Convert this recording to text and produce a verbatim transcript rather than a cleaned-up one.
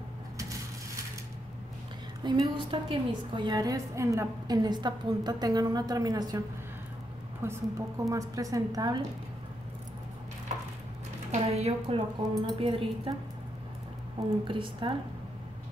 A mí me gusta que mis collares en, la, en esta punta tengan una terminación pues un poco más presentable. Para ello coloco una piedrita o un cristal.